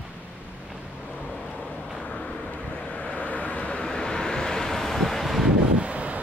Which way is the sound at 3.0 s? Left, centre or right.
Left.